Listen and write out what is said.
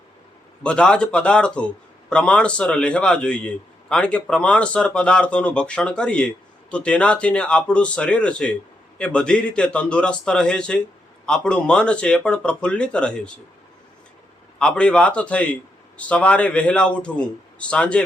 બધા જ પદાર્થો પ્રમાણસર લેવા જોઈએ, કારણ કે પ્રમાણસર પદાર્થોનું ભક્ષણ કરીએ તો તેનાથી ને આપણું શરીર છે એ બધી રીતે તંદુરસ્ત રહે છે, આપણું મન છે એ પણ પ્રફુલ્લિત રહે છે. આપણી વાત થઈ સવારે વહેલા ઉઠવું, સાંજે.